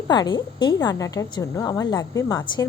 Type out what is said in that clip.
পারে এই রান্নাটার জন্য আমার লাগবে মাছের।